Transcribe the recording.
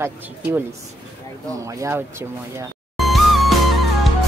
খাচ্ছি, কি বলিস? মজা হচ্ছে, মজা।